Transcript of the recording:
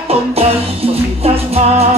Contar cositas más.